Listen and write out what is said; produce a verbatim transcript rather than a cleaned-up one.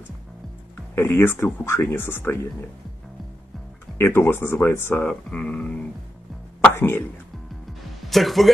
Резкое ухудшение состояния. Это у вас называется м- похмелье. Так погоди.